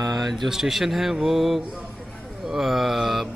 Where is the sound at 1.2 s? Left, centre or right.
Centre.